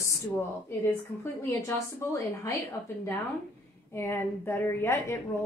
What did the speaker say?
Stool. It is completely adjustable in height up and down, and better yet, it rolls.